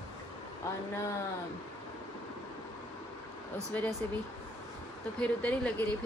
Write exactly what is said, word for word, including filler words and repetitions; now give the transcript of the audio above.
और ना उस वजह से भी, तो फिर उधर ही लगी रही।